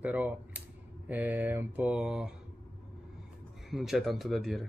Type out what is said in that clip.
Però è un po'... non c'è tanto da dire.